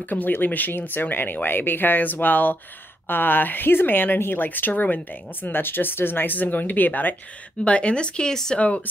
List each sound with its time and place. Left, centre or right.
0.1 s speech: left
7.6 s speech: left
8.5 s speech: left